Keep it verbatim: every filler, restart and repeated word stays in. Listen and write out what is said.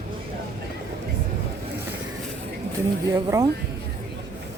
один євро.